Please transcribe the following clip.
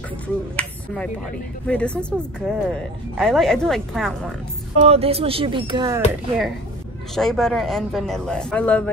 Fruits in my body. Wait, this one smells good. I do like plant ones. Oh, this one should be good. Here. Shea butter and vanilla. I love